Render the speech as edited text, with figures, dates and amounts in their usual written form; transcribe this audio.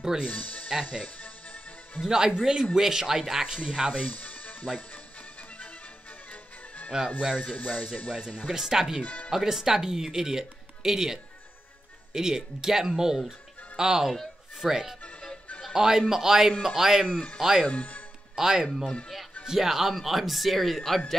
Brilliant. Epic. You know, I really wish I'd actually have a, like, where is it? Where is it? Where is it now? I'm gonna stab you. I'm gonna stab you, you idiot. Idiot. Idiot. Get mauled. Oh, frick. I am on. Yeah, I'm serious. I'm